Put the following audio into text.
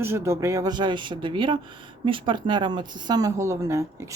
Дуже добре. Я вважаю, що довіра між партнерами — це саме головне. Якщо